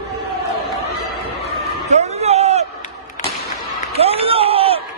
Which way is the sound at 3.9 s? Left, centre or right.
Centre.